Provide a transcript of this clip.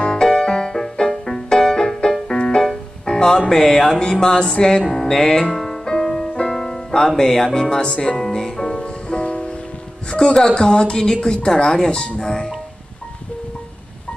雨やみませんね。雨やみませんね。服が乾きにくいったらありゃしない。